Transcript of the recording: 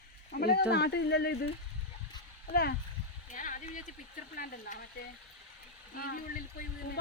നമ്മളെ നാട്ടിലില്ലല്ലോ ഇത്, അല്ലേ? ഞാൻ ആദ്യം വിചാരിച്ച പിക്ചർ പ്ലാന്റ് അല്ല, മറ്റേ TV ഉള്ളിൽ പോയി.